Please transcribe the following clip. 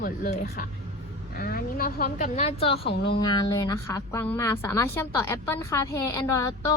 หมดเลยค่ะ อันนี้มาพร้อมกับหน้าจอของโรงงานเลยนะคะ กว้างมาก สามารถเชื่อมต่อ Apple CarPlay Android Auto.